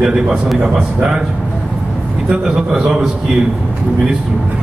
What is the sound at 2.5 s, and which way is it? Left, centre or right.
Speech, centre.